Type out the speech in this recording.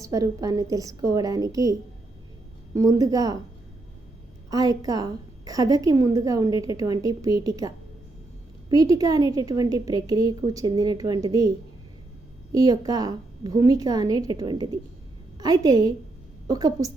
స్వరూపాన్ని తెలుసుకోవడానికి ముందుగా ఆ యొక్క కథకి ముందుగా ఉండేటటువంటి పీఠిక అనేటటువంటి ప్రక్రియకు చెందినటువంటిది ఈ యొక్క భూమిక అనేటటువంటిది. అయితే ఒక